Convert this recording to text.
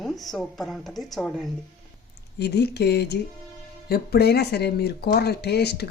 Super ఉంటుంది చూడండి. ఇది కేజీ. ఎప్పుడైనా సరే మీరు కూరలు టేస్ట్.